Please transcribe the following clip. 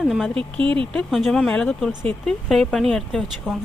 இந்த மாதிரி கீறிட்டு கொஞ்சமாக மிளகுத்தூள் சேர்த்து ஃப்ரை பண்ணி எடுத்து வச்சுக்கோங்க.